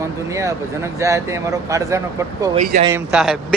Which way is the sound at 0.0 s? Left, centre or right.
Centre.